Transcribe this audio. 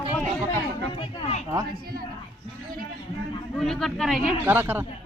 हा? दोन्ही कट करायचे. करा करा.